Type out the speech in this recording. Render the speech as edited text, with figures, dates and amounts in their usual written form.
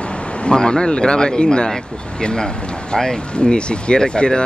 Juan Manuel Grave Inda. Aquí en la Jumapae. Ni siquiera quiere dar.